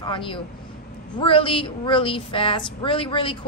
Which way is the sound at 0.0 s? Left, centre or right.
Centre.